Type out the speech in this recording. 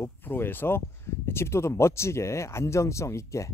5%에서 집도 좀 멋지게 안정성 있게.